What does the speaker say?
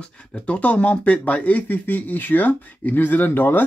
The total amount paid by ACC each year in New Zealand dollars.